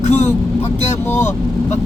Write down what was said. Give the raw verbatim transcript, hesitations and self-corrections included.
그 밖에 뭐 막.